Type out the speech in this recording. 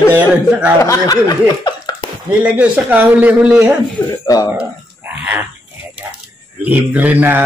Meron sa kahuli-huli. Nilagay sa kahuli-hulihan. Oo. Ah, teka. Libre na.